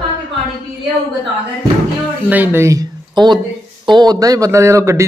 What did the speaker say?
آ کے پانی پی لیا ہوؤگا تاں گرمی ہو گئی ہونی۔ نہیں، نہیں، اوہ اوداں ای مطلب یار گڈی۔